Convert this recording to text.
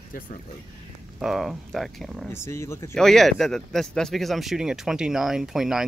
Differently. Oh, that camera. You see, you look at your Oh yeah, that's because I'm shooting at 29.9.